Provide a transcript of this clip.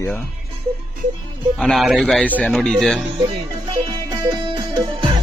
અને આ રહ્યું ગાઈસ એનું ડીજે.